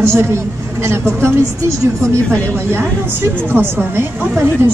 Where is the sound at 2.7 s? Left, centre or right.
Right.